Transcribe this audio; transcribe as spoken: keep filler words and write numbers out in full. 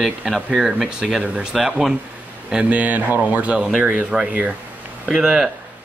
And a parrot mixed together. There's that one, and then, hold on, where's the other one? There he is right here. Look at that.